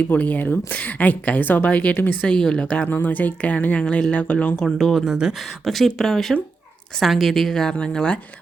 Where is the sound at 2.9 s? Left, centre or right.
Left.